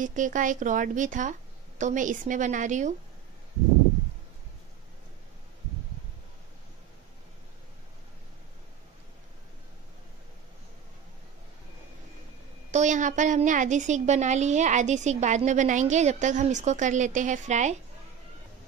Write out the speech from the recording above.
का एक रॉड भी था तो मैं इसमें बना रही हूँ। तो यहाँ पर हमने आधी सीख बना ली है, आधी सीख बाद में बनाएंगे, जब तक हम इसको कर लेते हैं फ्राई।